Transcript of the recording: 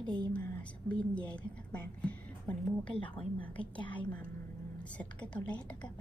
Đi mà shopping về đó các bạn, mình mua cái loại mà cái chai mà xịt cái toilet đó các bạn.